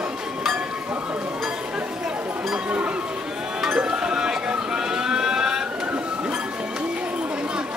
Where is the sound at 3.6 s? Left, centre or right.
Centre.